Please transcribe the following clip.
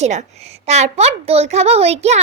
না। তারপর দোল খাওয়া হয়ে গিয়ে।